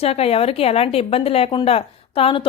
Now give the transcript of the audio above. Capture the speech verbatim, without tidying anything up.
ఎవరికి ఎలాంటి ఇబ్బంది లేకుండా తాను.